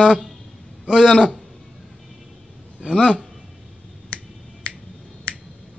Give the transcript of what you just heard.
Oh, Yana. Yana.